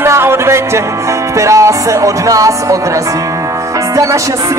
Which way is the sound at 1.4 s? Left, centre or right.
Right.